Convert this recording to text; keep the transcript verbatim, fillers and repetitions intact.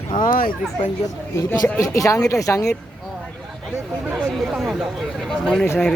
Ah, electric fan jud. Is, is, isangit lang, isangit. Mo ni sa.